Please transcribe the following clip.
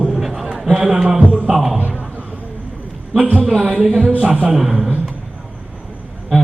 นะมาพูดต่อ มันทำลายในกระทั่งศาสนา